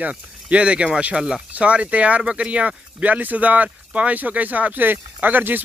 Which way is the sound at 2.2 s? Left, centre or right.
Centre.